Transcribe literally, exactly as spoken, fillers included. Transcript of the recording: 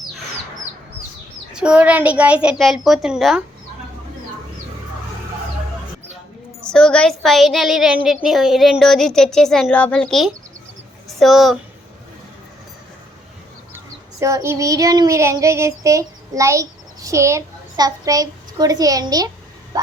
చూడండి గైస్, ఎట్లా వెళ్ళిపోతుందో. So guys, finally రెండింటిని రెండోది తెచ్చేసాను లోపలికి. సో సో ఈ వీడియోని మీరు ఎంజాయ్ చేస్తే like, share, subscribe కూడా చేయండి.